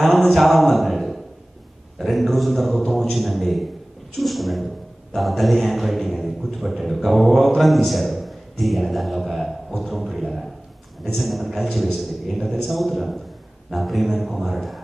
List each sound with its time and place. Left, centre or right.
0.0 s a man's voice: centre